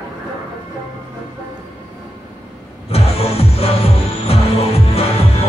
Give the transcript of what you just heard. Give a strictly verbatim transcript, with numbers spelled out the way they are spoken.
(no speech)